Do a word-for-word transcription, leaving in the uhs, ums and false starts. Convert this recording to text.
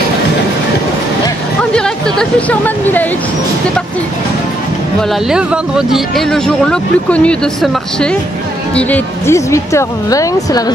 En direct de Fisherman Village, c'est parti. Voilà, le vendredi est le jour le plus connu de ce marché. Il est dix-huit heures vingt, c'est la